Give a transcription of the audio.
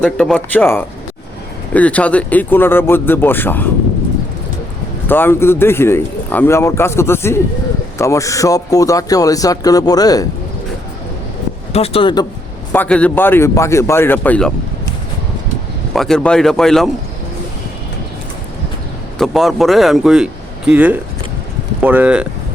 একটা বাচ্চা এই যে ছাদে এই কোনাটার মধ্যে বসা, তা আমি কিন্তু দেখি নাই, আমি আমার কাজ করতেছি। তো আমার সব কবুতর আটকে ফেলাইছে। আটকানোর পরে ফার্স্ট একটা পাকের যে বাড়ি, ওই পাকের বাড়িটা পাইলাম, পাকের বাড়িটা পাইলাম। তো পাওয়ার পরে আমি কই কী রে, পরে।